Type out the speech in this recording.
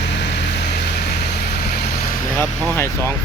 นี่ครับเขาให้สอง